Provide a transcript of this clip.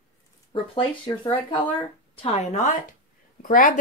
Replace your thread color, tie a knot, grab the